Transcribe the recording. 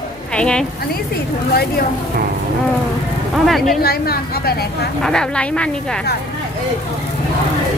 ขายไง อันนี้4ถุง100เดียว อ๋อ เอาแบบนี้ เป็นไร้มันเอาไปไหนคะ เอาแบบไร้มันดีกว่า จ้ะ